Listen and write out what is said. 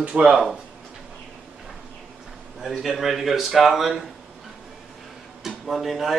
12. Maddie's getting ready to go to Scotland Monday night.